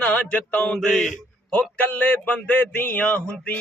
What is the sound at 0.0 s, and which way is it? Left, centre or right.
Mantra, centre.